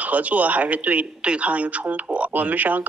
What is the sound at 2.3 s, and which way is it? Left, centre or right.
Speech, right.